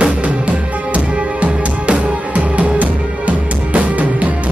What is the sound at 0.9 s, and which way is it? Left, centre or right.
Music, right.